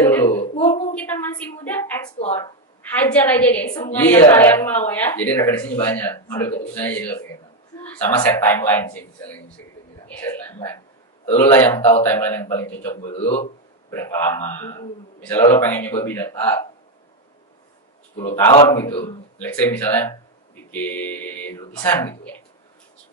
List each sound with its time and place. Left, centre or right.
0.0 s a sound: centre
0.4 s a sound: left
1.6 s a woman's voice: centre
2.1 s speech: left
3.0 s a woman's voice: centre
13.0 s speech: left
13.8 s a woman's voice: centre
18.2 s a woman's voice: centre
19.3 s a woman's voice: centre